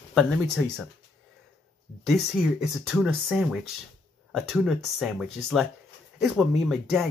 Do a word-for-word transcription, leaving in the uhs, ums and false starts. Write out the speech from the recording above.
But let me tell you something. This here is a tuna sandwich. A tuna sandwich. It's like, it's what me and my dad